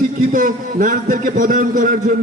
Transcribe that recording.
শিক্ষিত নার্সদেরকে পদায়ন করার জন্য।